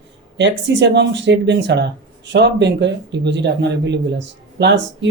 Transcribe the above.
Axis এবং state bank ছাড়া সব ব্যাংকে ডিপোজিট আপনার অ্যাভেলেবল আছে, প্লাস।